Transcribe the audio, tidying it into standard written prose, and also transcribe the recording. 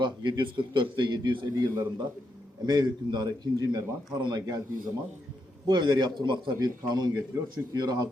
744 ve 750 yıllarında Emevi hükümdarı 2. Mervan Harran'a geldiği zaman bu evleri yaptırmakta bir kanun getiriyor. Çünkü yöre halkı